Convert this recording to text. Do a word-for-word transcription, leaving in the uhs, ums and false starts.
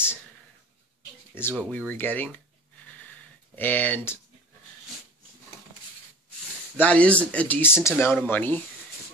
Is what we were getting. And that is a decent amount of money.